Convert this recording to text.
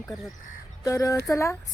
करतात. तर चला.